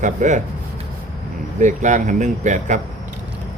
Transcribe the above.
ครับเด้อ เลขล่างหัน18ครับ